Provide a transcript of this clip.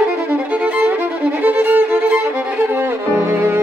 (no speech)